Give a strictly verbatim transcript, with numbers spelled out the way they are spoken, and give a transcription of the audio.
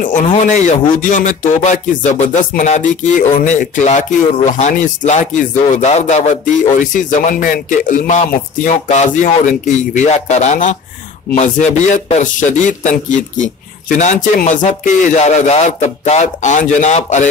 उन्होंने यहूदियों में तौबा की ज़बरदस्त मनादी की और उन्हें इखलाकी और रूहानी इस्लाह की ज़ोरदार दावत दी और इसी ज़मन में इनके उलमा, मुफ्तियों, काजियों और इनकी रियाकाराना मजहबियत पर शदीद तनकीद की। चुनांचे मज़हब के इजारादार तबक़ात आन जनाब।